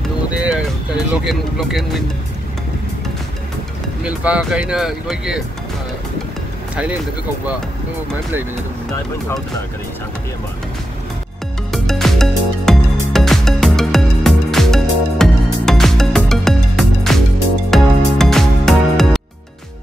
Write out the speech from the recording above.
Lude kari local win milpa kaina ꯑꯩꯈꯣꯏꯒꯤ ꯊꯥꯏꯂꯦꯟꯗꯒ ꯀꯧꯕ ꯑꯗꯨ ꯃꯌꯥꯝ ꯂꯩꯕꯅꯦ ꯑꯗꯨꯝ꯫ Dai pen thau tana kari sang ti ma.